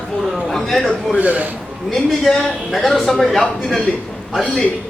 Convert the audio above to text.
12, 13 ಇದ್ದಾವೆ. ನಿಮಗೆ ನಗರಸಭೆ ವ್ಯಾಪ್ತಿನಲ್ಲಿ ಅಲ್ಲಿ.